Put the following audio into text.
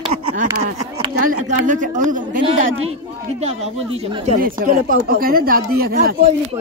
ہاں، ہاں۔ چل، کر لو، اوہنوں کہندی دادی۔ گدھا پا، بولی چ۔ چلو، چلو، پاؤ، پاؤ۔ اوہ کہندے دادی آ۔ کوئی نہیں، کوئی۔